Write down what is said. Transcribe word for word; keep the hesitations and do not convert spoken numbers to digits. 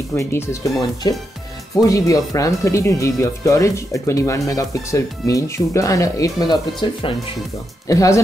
twenty system on chip, four G B of RAM, thirty-two G B of storage, a twenty-one megapixel main shooter and a eight megapixel front shooter. It has an